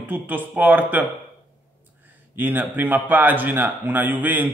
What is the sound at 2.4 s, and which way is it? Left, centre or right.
A man's voice, right.